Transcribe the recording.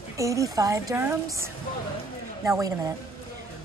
85 dirhams? Now, wait a minute.